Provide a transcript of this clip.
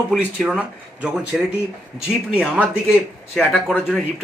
Police ছিল না। যখন ছেলেটি জিপ নিয়ে আমার দিকে সে অ্যাটাক করার জন্য জিপটা।